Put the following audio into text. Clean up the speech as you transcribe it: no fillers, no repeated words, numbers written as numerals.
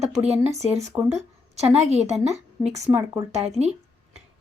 ಪುಡಿಯನ್ನು ಸೇರಿಸ್ಕೊಂಡು ಚೆನ್ನಾಗಿ ಇದನ್ನು ಮಿಕ್ಸ್ ಮಾಡ್ಕೊಳ್ತಾ ಇದ್ದೀನಿ.